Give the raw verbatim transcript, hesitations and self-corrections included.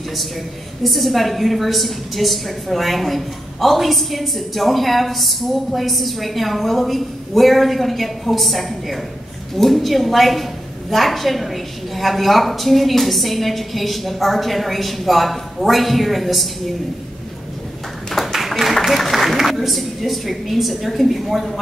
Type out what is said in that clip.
District. This is about a university district for Langley. All these kids that don't have school places right now in Willoughby, where are they going to get post-secondary? Wouldn't you like that generation to have the opportunity of the same education that our generation got right here in this community? Bigger picture, university district means that there can be more than one.